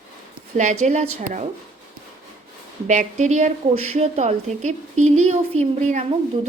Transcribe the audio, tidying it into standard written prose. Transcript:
flagella ছাড়াও ব্যাকটেরিয়ার কোষীয় তল থেকে পিলি ও ফিমব্রি নামক দু